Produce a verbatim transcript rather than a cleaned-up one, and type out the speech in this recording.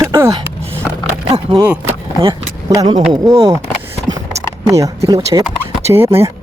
เออ นี่ไหนอะข้างล่างนู้นโอ้โห นี่เหรอที่เขาเรียกว่าเชฟ เชฟไหนอะ